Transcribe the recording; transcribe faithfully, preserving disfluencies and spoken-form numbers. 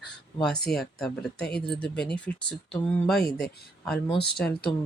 ವಾಸಿ ಆಗ್ತಾ ಬರುತ್ತೆ. ಇದ್ರದ್ದು ಬೆನಿಫಿಟ್ಸು ತುಂಬ ಇದೆ. ಆಲ್ಮೋಸ್ಟ್ ಅಲ್ಲಿ ತುಂಬ.